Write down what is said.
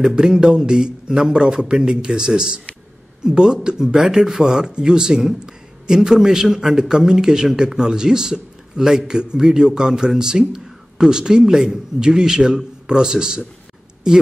Bring down the number of pending cases. Both batted for using information and communication technologies like video conferencing to streamline judicial process.